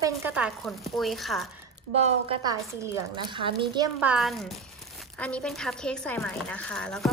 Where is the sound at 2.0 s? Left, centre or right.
Centre.